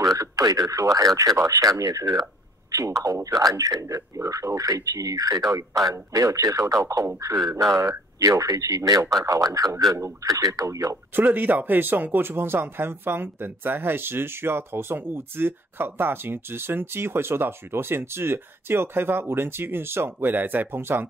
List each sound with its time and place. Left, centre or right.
0.0 s speech: right
2.7 s speech: right
7.7 s speech: right
11.1 s speech: right